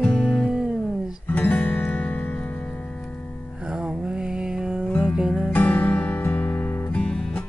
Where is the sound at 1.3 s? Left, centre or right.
Left.